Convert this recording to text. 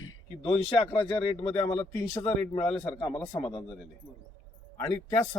की 211च्या रेटमध्ये आम्हाला 300चा रेट मिळाल्यासारखं आम्हाला समाधान झालेलं आहे. आणि त्या.